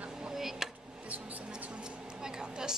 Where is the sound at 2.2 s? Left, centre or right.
Centre.